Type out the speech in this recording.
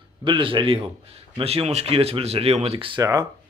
بلج عليهم، ماشي مشكلة تبلج عليهم هذيك الساعة.